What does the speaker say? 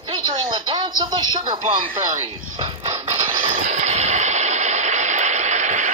Featuring the Dance of the Sugar Plum Fairies.